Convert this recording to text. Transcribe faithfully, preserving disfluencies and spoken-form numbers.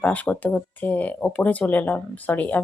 Brush করতে করতে ওপরে চলে এলাম, সরি।